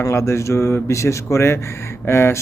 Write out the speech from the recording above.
বাংলাদেশ বিশেষ করে।